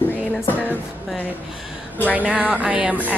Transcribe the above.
Rain and stuff, but right now I am